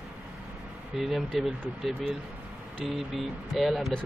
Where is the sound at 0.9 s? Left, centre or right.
Centre.